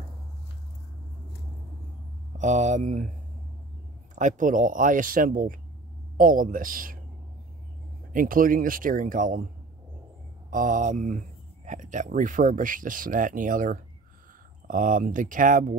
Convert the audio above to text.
I assembled all of this, including the steering column, that refurbished this and that and the other. The cab